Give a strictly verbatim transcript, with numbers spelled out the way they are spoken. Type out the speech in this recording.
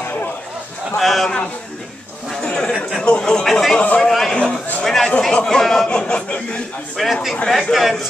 Um, I think when I when I think um, when I think back and.